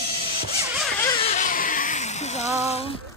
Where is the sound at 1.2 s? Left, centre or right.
Centre.